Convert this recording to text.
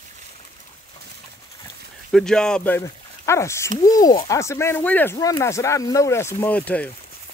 Good job, baby. I'd have swore. I said, man, the way that's running, I said, I know that's a mudtail.